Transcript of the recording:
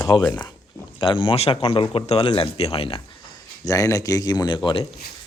হবে না, কারণ মশা কন্ট্রোল করতে পারলে ল্যাম্পি হয় না। জানি না কে কী মনে করে।